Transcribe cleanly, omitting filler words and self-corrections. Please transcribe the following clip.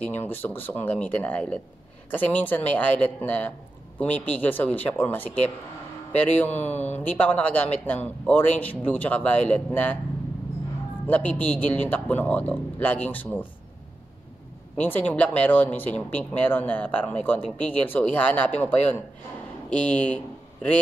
Yun yung gustong-gusto kong gamitin na eyelet. Kasi minsan may eyelet na pumipigil sa wheel shaft or masikip. Pero yung hindi pa ako nakagamit ng orange, blue, tsaka violet na napipigil yung takbo ng auto. Laging smooth. Minsan yung black meron, minsan yung pink meron na parang may konting pigil. So, ihahanapin mo pa yun.